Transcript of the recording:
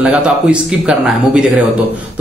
लगा तो आपको स्किप करना है मूवी देख रहे हो तो।